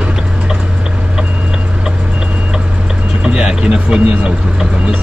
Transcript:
Csak ugye el kéne fogyni az autóknak ahhoz.